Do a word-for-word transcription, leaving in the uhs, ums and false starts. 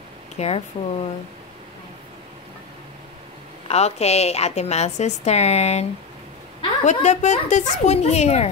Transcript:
Careful. Okay, Ate Miles' turn. Put the, put the spoon here.